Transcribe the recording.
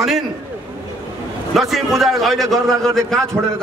भनिन् लक्ष्मी पूजा अहिले गर्दा गर्दै कहाँ छोडेर।